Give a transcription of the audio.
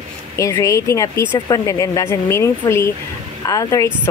In creating a piece of content and doesn't meaningfully alter its